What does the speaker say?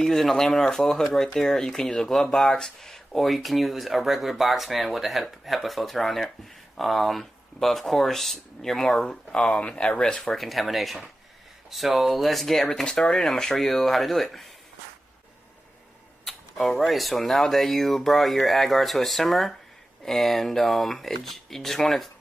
Using a laminar flow hood right there. You can use a glove box, or you can use a regular box fan with a HEPA filter on there. But of course, you're more at risk for contamination. So let's get everything started, and I'm going to show you how to do it. Alright, so now that you brought your agar to a simmer, and you just want to